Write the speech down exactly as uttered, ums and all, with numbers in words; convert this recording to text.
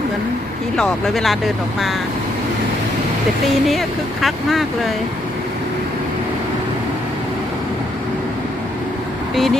เหมือนผีหลอกเลยเวลาเดินออกมา แต่ปีนี้คึกคักมากเลย ปีนี้